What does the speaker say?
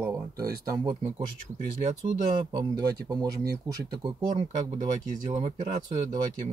То есть там вот мы кошечку привезли отсюда, давайте поможем ей кушать такой корм, как бы давайте ей сделаем операцию, давайте мы